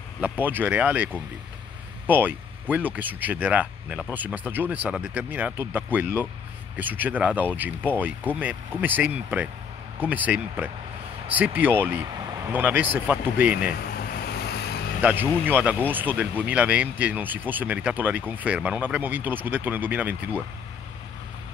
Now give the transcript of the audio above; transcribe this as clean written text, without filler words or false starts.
L'appoggio è reale e convinto. Poi quello che succederà nella prossima stagione sarà determinato da quello che succederà da oggi in poi, come sempre, come sempre. Se Pioli non avesse fatto bene da giugno ad agosto del 2020 e non si fosse meritato la riconferma, non avremmo vinto lo scudetto nel 2022.